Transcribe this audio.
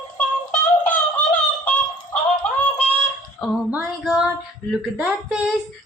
Oh my God, look at that face.